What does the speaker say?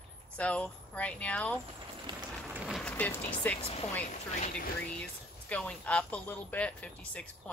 So right now it's 56.3 degrees. It's going up a little bit, 56.